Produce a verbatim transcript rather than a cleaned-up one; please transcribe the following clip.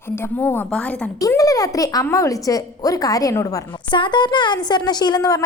എന്റെ അമ്മോ, അപാര തണുപ്പ്. ഇന്നലെ രാത്രി അമ്മ വിളിച്ച് ഒരു കാര്യം എന്നോട് പറഞ്ഞു. സാധാരണ അനുസരണശീലം എന്ന് പറഞ്ഞാൽ.